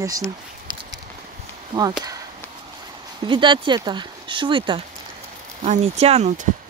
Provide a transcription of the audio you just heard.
Конечно. Вот. Видать, это швы-то они тянут.